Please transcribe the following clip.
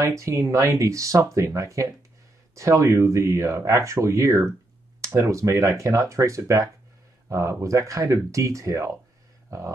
1990 something. I can't tell you the actual year that it was made. I cannot trace it back with that kind of detail.